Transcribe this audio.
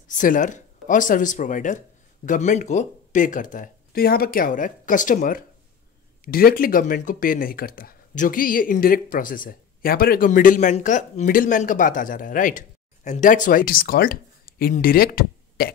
Seller और service provider government को पे करता है। तो यहाँ पर क्या हो रहा है, customer directly government को पे नहीं करता, जो कि ये इनडायरेक्ट प्रोसेस है। यहाँ पर एक मिडिल मैन का बात आ जा रहा है, right, and that's why it is called indirect tax.